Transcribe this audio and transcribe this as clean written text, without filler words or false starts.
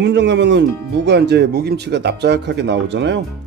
전문점 가면은 무가 이제 무김치가 납작하게 나오잖아요.